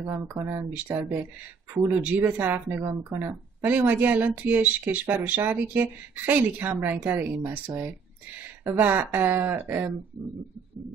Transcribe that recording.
نگاه می‌کنن، بیشتر به پول و جیب طرف نگاه می‌کنن. ولی اومدی الان توی کشور و شهری که خیلی کم رنگتر این مسائل و.